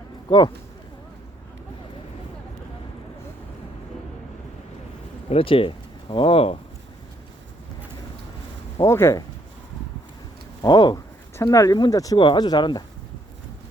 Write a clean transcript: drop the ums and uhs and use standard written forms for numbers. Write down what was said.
고. 그렇지. 오. 오케이. 오, 첫날 입문자 치고 아주 잘한다.